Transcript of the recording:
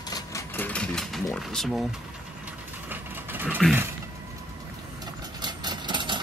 So it can be more visible.